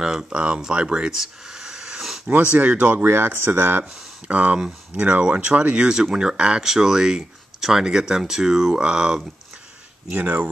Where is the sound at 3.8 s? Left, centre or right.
Centre.